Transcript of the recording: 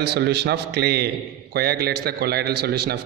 Solution of clay, coagulates the colloidal solution of